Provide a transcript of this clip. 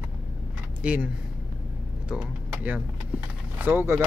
In. Ito, yan. So,